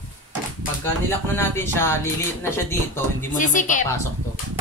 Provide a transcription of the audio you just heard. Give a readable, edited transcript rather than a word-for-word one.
Pagka nilock na natin siya, liliit na siya dito, hindi mo na Sisikip. Maipapasok to.